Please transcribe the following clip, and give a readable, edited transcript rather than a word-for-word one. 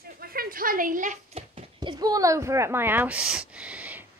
My friend Tyler left his ball over at my house.